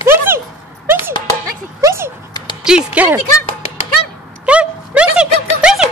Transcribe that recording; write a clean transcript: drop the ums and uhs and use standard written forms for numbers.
Maxie! Maxie! Maxie! Maxie! Jeez, get her. Maxie, come! Come! Come! Maxie! Come, come, Maxie!